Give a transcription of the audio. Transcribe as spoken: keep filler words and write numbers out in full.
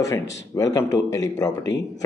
Friends, welcome to Eli Property.